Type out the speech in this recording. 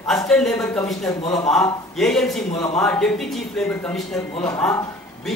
Assistant labour commissioner மூலமா, ALC மூலமா, deputy chief labour commissioner மூலமா.